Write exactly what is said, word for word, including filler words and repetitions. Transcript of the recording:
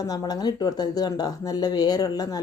നമ്മളങ്ങനെ ഇട്ട് കൊടുത്താൽ ഇത് കണ്ടോ, നല്ല വേരുള്ള നല്ല.